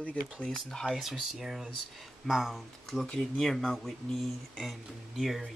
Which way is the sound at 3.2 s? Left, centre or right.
Centre.